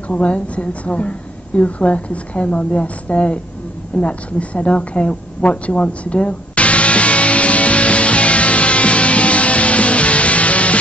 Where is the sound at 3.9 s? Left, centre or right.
Left.